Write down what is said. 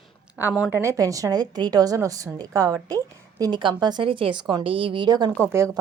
Amount అనేది, pension అనేది 3000 వస్తుంది. కాబట్టి దీన్ని కంపల్సరీ చేసుకోండి. ఈ వీడియో కనుక ఉపయోగప.